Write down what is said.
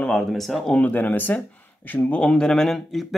Vardı mesela onlu denemesi. Şimdi bu onlu denemenin ilk